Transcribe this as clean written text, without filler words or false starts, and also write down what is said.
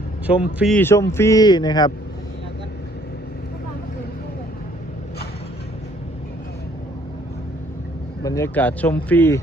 ชมฟรีชมฟรีนะครับ บรรยากาศชมฟรี